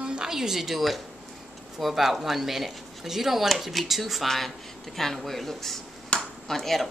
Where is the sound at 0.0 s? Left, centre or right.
Right.